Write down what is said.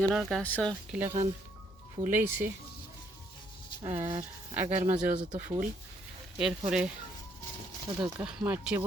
গাছ কিলাখান ফুল আইছে, আর আগার মাঝেও যত ফুল। এরপরে মাটি।